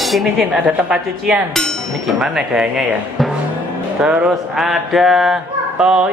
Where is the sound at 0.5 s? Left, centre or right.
Centre.